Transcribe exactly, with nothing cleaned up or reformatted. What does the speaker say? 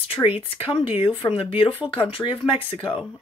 Treats come to you from the beautiful country of Mexico.